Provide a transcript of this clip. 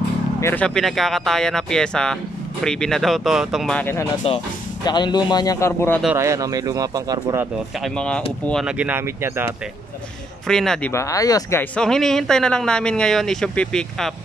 Meron siyang pinagkakataya na pyesa. Freebie na daw to, tong makina na to. Tsaka yung luma niyang karburador, ayan oh, may luma pang karburador. Tsaka yung mga upuan na ginamit niya dati. Free na, di ba? Ayos guys. So ang hinihintay na lang namin ngayon is yung pick up.